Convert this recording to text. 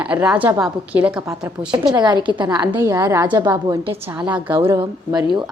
రాజాబాబు కీలక పాత్ర పోషించారు. జయప్రద గారికి తన అన్నయ్య రాజాబాబు అంటే చాలా గౌరవం మరియు